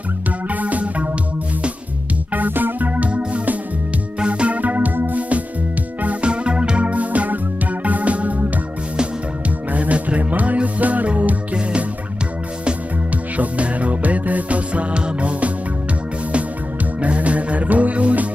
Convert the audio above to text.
Мене тримають за руки, щоб не робити то само. Мене нервують.